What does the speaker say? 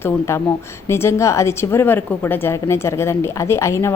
ఉంటామో నిజంగా అది చివరి వరకు కూడా జరగనే జరగదండి. అది అయిన.